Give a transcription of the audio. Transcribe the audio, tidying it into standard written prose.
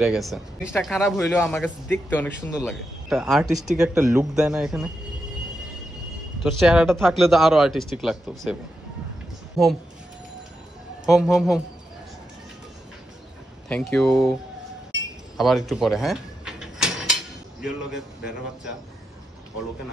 গেছে। জিনিসটা খারাপ হইলেও আমার কাছে দেখতে অনেক সুন্দর লাগে, একটা আর্টিস্টিক একটা লুক দেয় না এখানে। তোর চেহারাটা থাকলে তো আরো আর্টিস্টিক লাগতো। Save home home home home, thank you. আবার একটু পরে। হ্যাঁ। লিওর লগে ভেড়ার বাচ্চা।